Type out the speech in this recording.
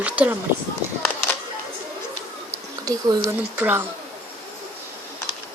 있더란 말이야. 그리고 이거는 브라운.